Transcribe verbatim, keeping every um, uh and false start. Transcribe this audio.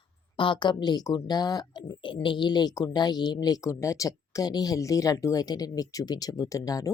పాకం లేకుండా, నెయ్యి లేకుండా, ఏం లేకుండా చక్కని హెల్తీ లడ్డు అయితే నేను మీకు చూపించబోతున్నాను.